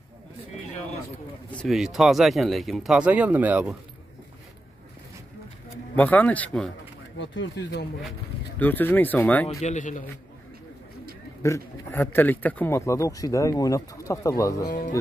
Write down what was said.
Свежий, toza ekan lekin. Toza keldimi ya bu? Baha nechikmi? 400'den bu. 400 ming so'm, ha? Kelishiladi. Bir haftalikda qimmatladi o'xshaydi, o'ynab taxta bozor.